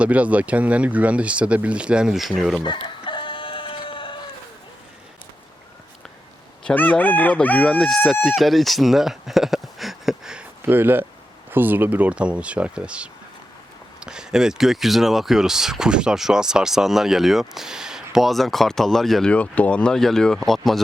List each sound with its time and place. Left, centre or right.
0.0 s speech: centre
2.6 s chicken: left
6.7 s chicken: centre
7.8 s speech: centre
10.6 s speech: right; by 19.3 s centre
19.3 s speech: centre